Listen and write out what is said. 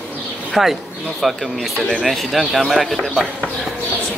Hai! Nu fac că mi este lene și dă în camera că te bat.